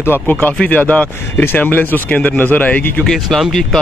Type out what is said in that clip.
तो आपको काफ़ी ज़्यादा रिसेम्बलेंस उसके अंदर नज़र आएगी, क्योंकि इस्लाम की एक।